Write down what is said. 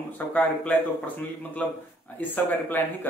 सबका रिप्लाई तो पर्सनली मतलब इस सब का रिप्लाई नहीं।